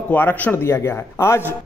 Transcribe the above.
को आरक्षण दिया गया है। आज।